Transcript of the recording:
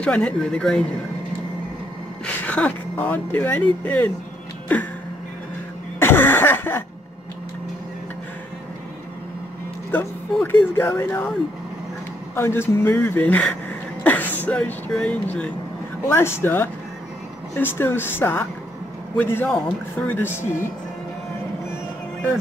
Try and hit me with a Granger. I can't do anything. The fuck is going on? I'm just moving so strangely. Lester is still sat with his arm through the seat.